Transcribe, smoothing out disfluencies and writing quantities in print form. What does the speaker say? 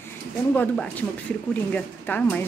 Eu não gosto do Batman, eu prefiro Coringa, tá? Mas